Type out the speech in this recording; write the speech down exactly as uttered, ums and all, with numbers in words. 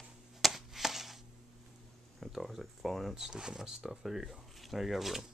My dog's like falling out, sleeping my stuff. There you go. Now you got room.